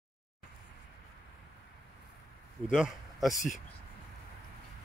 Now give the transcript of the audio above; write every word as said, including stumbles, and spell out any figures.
وده assis.